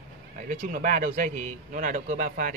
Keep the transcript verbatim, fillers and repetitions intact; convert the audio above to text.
Đấy, nói chung là ba đầu dây thì nó là động cơ ba pha.